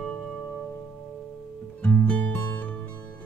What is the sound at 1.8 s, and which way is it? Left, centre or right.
Music, left.